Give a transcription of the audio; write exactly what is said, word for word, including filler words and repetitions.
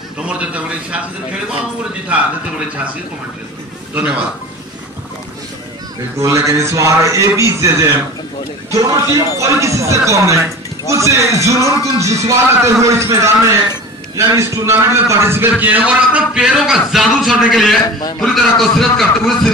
ତମର ଯେତେବେଳେ ଇଚ୍ଛା ଆସିକି ଖେଳିବ, ଆମର ଜିତା ଯେତେବେଳେ ଇଚ୍ଛା ଆସିକି କମେଣ୍ଟ୍ରି। ଧନ୍ୟବାଦ। बिल्कुल, लेकिन इस बार एबीजेजेएम दोनों टीम कोई किसी से कम नहीं। कुछ जुनून, कुछ जज्बा लाते हुए इस मैदान में, यानी इस टूर्नामेंट में पार्टिसिपेट किए हैं और अपने पैरों का जादू छोड़ने के लिए पूरी तरह कसरत करते हुए।